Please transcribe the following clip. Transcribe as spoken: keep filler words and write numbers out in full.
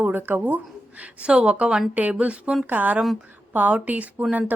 ఉడకవు. So ఒక one table spoon కారం, పావు టీ స్పూన్ అంత.